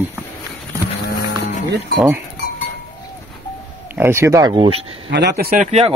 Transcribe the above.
Ó. Aí esse dá gosto. Mas é a terceira cria agora.